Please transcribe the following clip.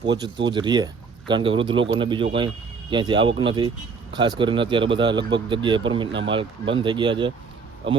પહોંચતું જ રહે, કારણ કે વૃદ્ધ લોકોને બીજો કંઈ ક્યાંયથી આવક નથી. ખાસ કરીને અત્યારે બધા લગભગ જગ્યાએ પરમિટના માલ બંધ થઈ ગયા છે. અમુક.